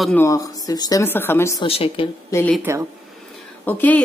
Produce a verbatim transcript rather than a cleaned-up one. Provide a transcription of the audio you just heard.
נוח, סביב שתים עשרה חמש עשרה שקל לליטר. אוקיי?